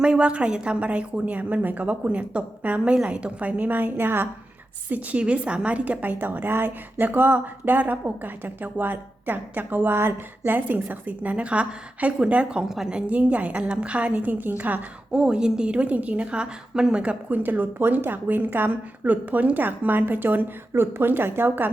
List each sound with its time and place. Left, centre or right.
0.0 s a woman's voice: centre; by 4.3 s right
4.9 s a woman's voice: right
12.6 s a woman's voice: centre; by 14.5 s right
15.1 s a woman's voice: centre; by 21.7 s right